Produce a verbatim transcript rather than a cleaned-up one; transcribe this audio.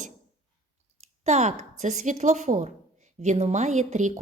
Так, це світлофор. Він має три.